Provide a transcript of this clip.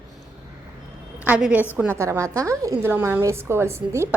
అవి వేసుకున్న తర్వాత ఇందులో మనం వేసుకోవాల్సింది.